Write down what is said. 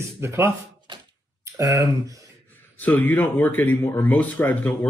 The klaf. So you don't work anymore, or most scribes don't work.